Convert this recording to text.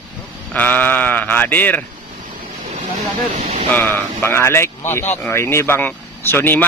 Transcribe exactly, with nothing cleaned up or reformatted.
Ah, hadir. Hadir, hadir. Ah, Bang Alek. Mantap. Ini Bang Sonima.